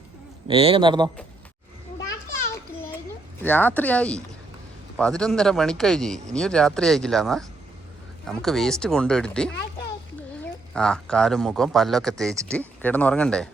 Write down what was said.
വേഗം നടന്നോ. രാത്രിയായി, 11:30 മണി കഴിഞ്ഞ്. ഇനിയൊരു രാത്രി ആയിക്കില്ല. എന്നാ നമുക്ക് വേസ്റ്റ് കൊണ്ടുപോയിട്ട് ആ കാലും മുഖവും പല്ലൊക്കെ തേച്ചിട്ട് കിടന്നുറങ്ങണ്ടേ?